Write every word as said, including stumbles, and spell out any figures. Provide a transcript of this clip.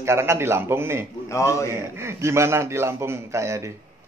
Sekarang kan di Lampung nih. Oh iya. Gimana di Lampung, Kak Yadi?